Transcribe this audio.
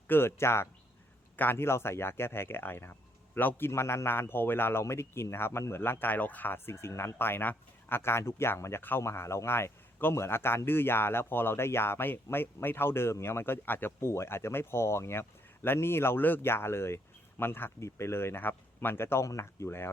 เกิดจาก การที่เราใส่ยาแก้แพ้แก้ไอนะครับ เรากินมานานๆ พอเวลาเราไม่ได้กินนะครับ มันเหมือนร่างกายเราขาดสิ่งนั้นไปนะ อาการทุกอย่างมันจะเข้ามาหาเราง่าย ก็เหมือนอาการดื้อยาแล้วพอเราได้ยาไม่เท่าเดิมเงี้ยมันก็อาจจะป่วยอาจจะไม่พออย่างเงี้ย และนี่เราเลิกยาเลย มันหักดิบไปเลยนะครับ มันก็ต้องหนักอยู่แล้ว